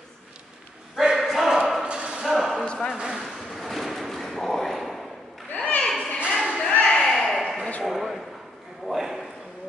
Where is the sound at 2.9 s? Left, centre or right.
Centre.